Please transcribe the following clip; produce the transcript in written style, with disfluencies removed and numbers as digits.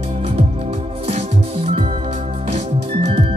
(no speech)